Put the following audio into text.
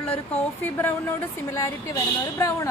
ഒരു coffee ബ്രൗണിനോട് similarity വരുന്ന ഒരു ബ്രൗൺ.